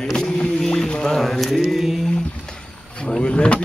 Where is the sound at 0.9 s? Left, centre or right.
Centre.